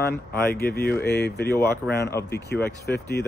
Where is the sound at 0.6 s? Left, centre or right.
Left.